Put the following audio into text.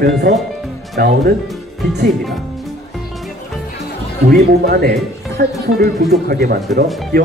면서 나오는 기체입니다. 우리 몸 안에 산소를 부족하게 만들어.